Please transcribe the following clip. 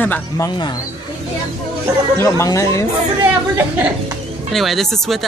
Manga. You know what manga is? Anyway, this is where the